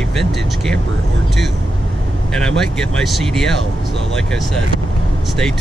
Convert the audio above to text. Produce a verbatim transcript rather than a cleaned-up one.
Vintage camper or two. And I might get my C D L. So like I said, stay tuned.